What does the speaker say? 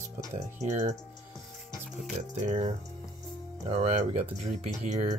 Let's put that here. Let's put that there. All right, we got the Dreepy here.